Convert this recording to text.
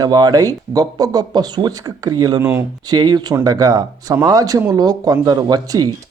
వాడై గొప్ప గొప్ప సూచక క్రియలను చేయుచుండగా సమాజములో కొందరు వచ్చి.